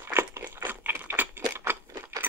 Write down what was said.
(no speech)